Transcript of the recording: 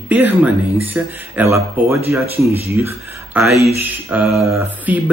Permanência, ela pode atingir as fibras.